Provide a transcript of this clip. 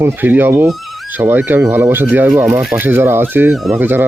Free হব সবাইকে আমি ভালোবাসা দিয়ে আসবো। আমার পাশে যারা আছে, আমাকে যারা।